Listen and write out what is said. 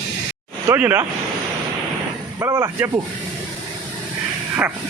ತೋಜುಂಡ? ಬಲ ಬಲ ಜಪ್ಪು.